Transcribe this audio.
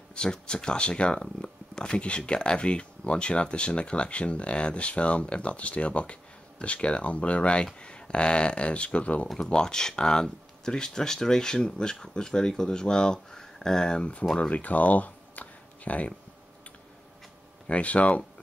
It's a classic. I think you should get everyone should have this in the collection, this film, if not the steelbook, just get it on Blu-ray. It's a good watch, and the restoration was very good as well, from what I recall. Okay, so.